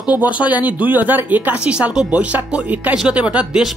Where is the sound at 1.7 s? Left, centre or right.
Centre.